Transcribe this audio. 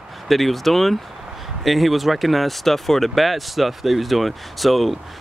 that he was doing, and he was recognized stuff for the bad stuff that he was doing. So.